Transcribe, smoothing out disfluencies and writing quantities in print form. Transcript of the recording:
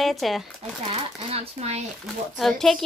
Later. Like that, and that's my what's it. Take.